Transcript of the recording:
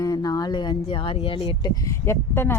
4, 5, 6, 7, 8 எத்தனை.